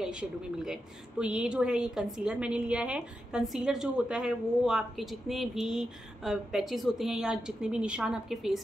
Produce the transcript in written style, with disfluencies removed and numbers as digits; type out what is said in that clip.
Eye shadow में मिल गए। तो ये जो है ये कंसीलर मैंने लिया है। कंसीलर जो होता है वो आपके जितने भी पैचेस होते हैं या जितने भी निशान आपके फेस